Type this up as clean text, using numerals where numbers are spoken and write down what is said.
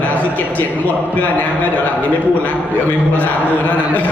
คือเก็บเสียงทั้งหมดเพื่อเนี้ยแล้วเดี๋ยวหลังนี้ไม่พูดแล้ว เดี๋ยวไม่พูด ภาษามือเท่านั้น